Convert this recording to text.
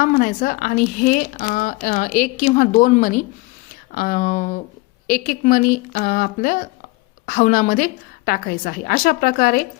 म्हणायचं आणि हे एक किंवा दोन मणी, एक एक मणी आपल्या हवनामध्ये टाकायचं आहे. अशा प्रकारे.